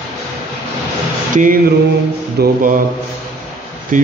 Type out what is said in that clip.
3 room 2 bath.